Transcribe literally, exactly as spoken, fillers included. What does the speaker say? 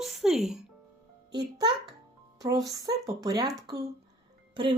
Уси. І так про все по порядку.